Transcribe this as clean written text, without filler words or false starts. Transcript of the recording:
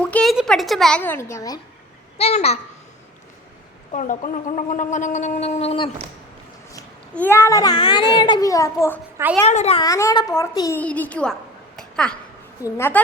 UKG പഠിച്ച bag കാണിക്കാമേ. ഞാൻ കണ്ടാ കൊണ്ടോ കൊണ്ടോ കൊണ്ടോ കൊണ്ടോ കൊണ്ടോ കൊണ്ടോ കൊണ്ടോ കൊണ്ടോ. ഇയാളൊരു ആനയുടെ പുറത്ത് ഇരിക്കുക. ആ, ഇന്നത്തെ.